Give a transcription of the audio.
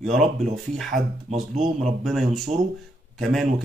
يا رب لو في حد مظلوم ربنا ينصره كمان.